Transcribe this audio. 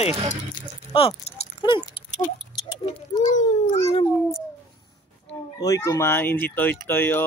Oh. Uy, kumain si Toy Toy, oh.